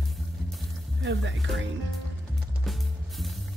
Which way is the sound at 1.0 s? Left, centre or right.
Right.